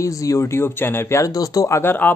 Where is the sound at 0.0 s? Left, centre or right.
Left.